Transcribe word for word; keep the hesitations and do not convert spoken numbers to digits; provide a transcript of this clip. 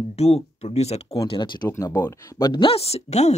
Do produce that content that you're talking about. But guys, guys.